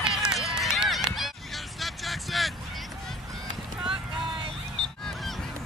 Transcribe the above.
You gotta stop Jackson!